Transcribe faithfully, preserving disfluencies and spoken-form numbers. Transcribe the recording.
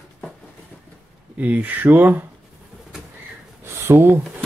И еще Су.